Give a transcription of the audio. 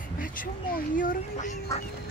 بچه ماهی ها رو می‌بینی؟